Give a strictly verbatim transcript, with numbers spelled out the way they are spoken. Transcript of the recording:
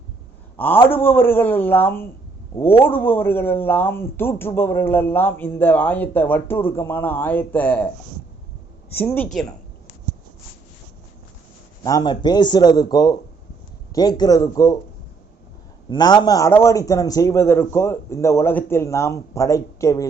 ஆடுபவர்களெல்லாம், ஓடுபவர்களெல்லாம், தூற்றுபவர்களெல்லாம் இந்த ஆயத்தை, வட்டுருக்கமான ஆயத்தை சிந்திக்கணும். நாம் பேசுகிறதுக்கோ கேட்குறதுக்கோ நாம் அடவாடித்தனம் செய்வதற்கோ இந்த உலகத்தில் நாம் படைக்கவில்லை.